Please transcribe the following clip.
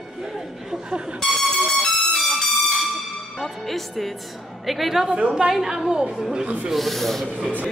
Wat is dit? Ik weet wel dat het pijn aan mijn ogen doet.